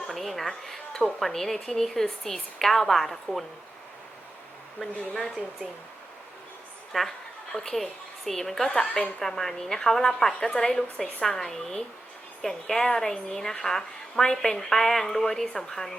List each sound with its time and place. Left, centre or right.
0.1 s a woman's voice: centre
4.8 s speech: centre
6.9 s a woman's voice: centre
8.8 s a woman's voice: left
9.2 s a woman's voice: centre